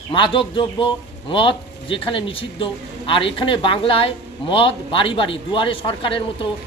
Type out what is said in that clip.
মাদক দ্রব্য মদ যেখানে নিষিদ্ধ, আর এখানে বাংলায় মদ বাড়ি বাড়ি দুয়ারে সরকারের মতো।